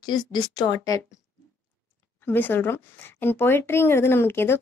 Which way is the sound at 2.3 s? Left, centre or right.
Left.